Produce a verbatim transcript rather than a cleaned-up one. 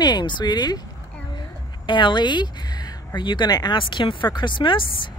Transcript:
Name, sweetie? Ellie. Ellie. Are you gonna ask him for Christmas?